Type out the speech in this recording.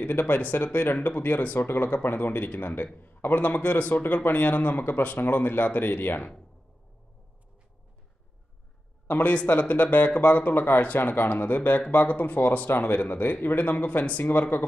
ഇതിന്റെ പരിസരത്ത് രണ്ട് പുതിയ റിസോർട്ടുകളൊക്കെ പണിതുകൊണ്ടിരിക്കുന്നുണ്ട്. അപ്പോൾ നമുക്ക് റിസോർട്ടുകൾ പണിയാനൊന്നും നമുക്ക് പ്രശ്നങ്ങളൊന്നും ഇല്ലാത്തൊരു ഏരിയയാണ്. നമ്മൾ ഈ സ്ഥലത്തിന്റെ ബാക്ക് ഭാഗത്തുള്ള കാഴ്ചയാണ് കാണുന്നത്. ബാക്ക് ഭാഗത്തും ഫോറസ്റ്റാണ് വരുന്നത്. ഇവിടെ നമുക്ക് ഫെൻസിങ് വർക്കൊക്കെ